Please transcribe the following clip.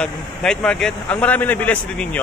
Night market. Ang marami na bili si Ninyo.